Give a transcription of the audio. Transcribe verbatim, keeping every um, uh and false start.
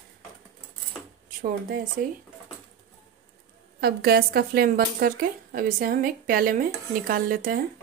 छोड़ दें ऐसे ही। अब गैस का फ्लेम बंद करके अब इसे हम एक प्याले में निकाल लेते हैं।